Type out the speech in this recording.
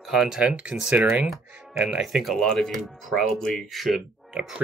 content considering, and I think a lot of you probably should